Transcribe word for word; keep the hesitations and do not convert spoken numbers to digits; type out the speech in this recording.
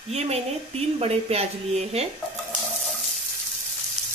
ये मैंने तीन बड़े प्याज लिए हैं।